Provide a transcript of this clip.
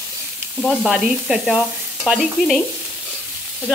बहुत बारीक कटा, बारीक भी नहीं।